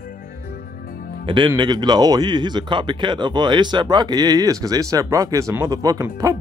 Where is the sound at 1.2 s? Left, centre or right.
Centre.